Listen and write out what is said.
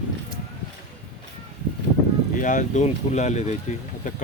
हे आज दोन फुलं आले त्याची आता.